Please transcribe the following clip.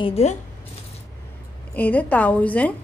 ഇത് 1000.